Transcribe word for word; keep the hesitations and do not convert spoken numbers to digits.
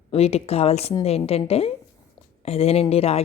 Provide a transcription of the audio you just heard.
వీటికి కావాల్సింది ఏంటంటే అదేనండి, రాగి.